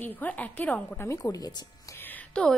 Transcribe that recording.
ঘর একের অঙ্কটা আমি করিয়েছি। তো।